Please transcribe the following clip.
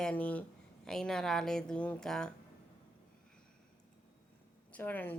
అని, అయినా రాలేదు ఇంకా. చూడండి.